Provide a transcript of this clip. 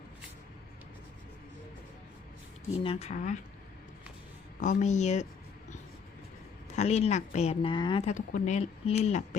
นี่นะคะ ก็ไม่เยอะ ถ้าเล่นหลัก8นะ ถ้าทุกคนได้เล่นหลัก